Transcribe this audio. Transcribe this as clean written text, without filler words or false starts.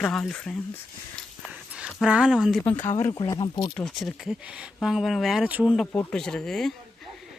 இறால் ஃப்ரெண்ட்ஸ். இறாலை வந்து இப்போ கவருக்குள்ளே தான் போட்டு வச்சுருக்கு. வாங்க பாருங்க, வேறு சூண்டை போட்டு வச்சுருக்கு.